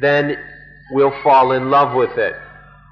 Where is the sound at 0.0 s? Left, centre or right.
Centre.